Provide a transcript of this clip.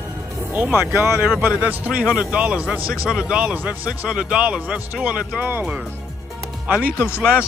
Oh my God, everybody, that's $300. That's $600. That's $600. That's $200. I need those last